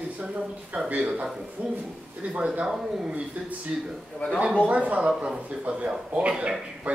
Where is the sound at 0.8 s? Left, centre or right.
Right.